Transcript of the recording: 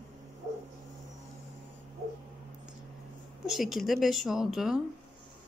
Bu şekilde 5 oldu.